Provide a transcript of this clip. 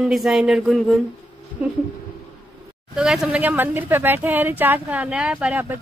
Designer Gungun. तो guys हम लोग यहाँ मंदिर पे बैठे हैं, रिचार्ज कराना है, पर यहाँ पे।